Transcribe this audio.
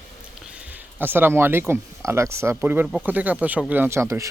আসসালামু আলাইকুম, আল-আকসা পরিবারের পক্ষ থেকে আপনার সকলকে জানাচ্ছি আন্তরিক।